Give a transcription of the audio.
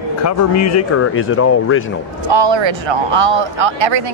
Cover music, or is it all original? It's all original. Everything.